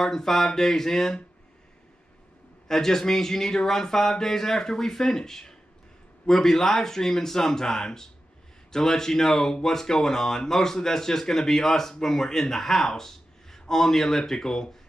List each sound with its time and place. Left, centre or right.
0.0 s speech: centre
2.7 s speech: centre